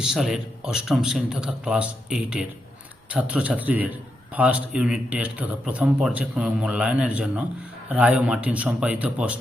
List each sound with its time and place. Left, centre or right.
0.0 s speech: centre